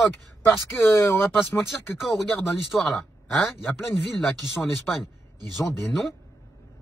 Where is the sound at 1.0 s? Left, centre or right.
Centre.